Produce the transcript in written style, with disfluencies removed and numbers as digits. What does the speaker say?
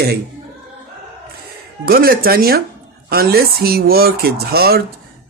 هي. الجملة الثانية: unless he worked hard.